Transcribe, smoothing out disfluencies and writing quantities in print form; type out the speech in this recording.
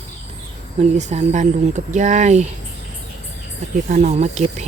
คนอีสานบ้านดุงกับยาย พาพี่พาน้องมาเก็บ